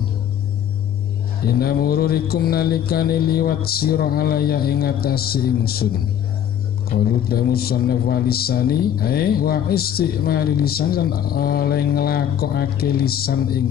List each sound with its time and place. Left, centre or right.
1.4 s a man's voice: left
6.9 s a man's voice: left